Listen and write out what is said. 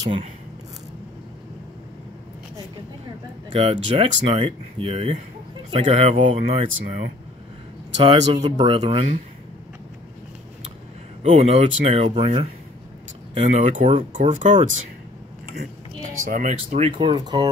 One. Got Jack's Knight, yay. I think I have all the knights now. Ties of the Brethren. Oh, another Tornado Bringer. And another Court of Cards. Yeah. So that makes 3 Court of Cards.